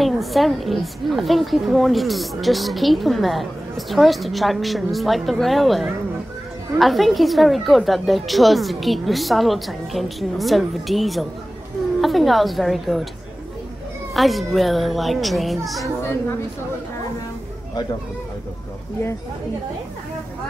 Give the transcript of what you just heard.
1970s, I think people wanted to just keep them there as tourist attractions like the railway. I think it's very good that they chose to keep the saddle tank engine instead of a diesel. I think that was very good. I just really like trains. I don't. Yeah.